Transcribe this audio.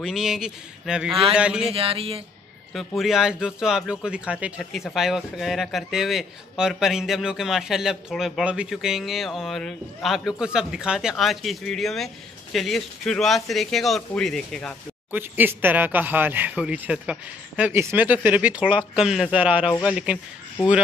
हुई नहीं है कि ना वीडियो डाली है जा रही है। तो पूरी आज दोस्तों आप लोग को दिखाते हैं छत की सफाई वगैरह करते हुए, और परिंदे हम लोग के माशाअल्लाह अब थोड़े बढ़ भी चुके हैं और आप लोग को सब दिखाते हैं आज की इस वीडियो में। चलिए शुरुआत से देखिएगा और पूरी देखिएगा आप लोग। कुछ इस तरह का हाल है पूरी छत का। अब इसमें तो फिर भी थोड़ा कम नज़र आ रहा होगा, लेकिन पूरा।